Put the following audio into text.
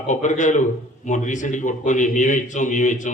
కొబ్బరికాయలు మొన్న రీసెంట్గా కొట్టుకొని మేమే ఇచ్చాం, మేమే ఇచ్చాం.